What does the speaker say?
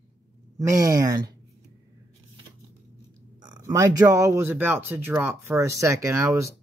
Man, my jaw was about to drop for a second. I was